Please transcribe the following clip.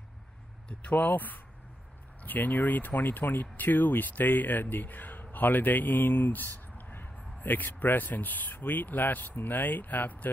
The 12th January 2022, we stay at the Holiday Inn Express and Suite last night after.